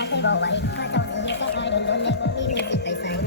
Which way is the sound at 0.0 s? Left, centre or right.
Left.